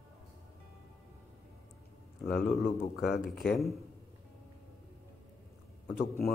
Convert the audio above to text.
Lalu lu buka Gcam. Untuk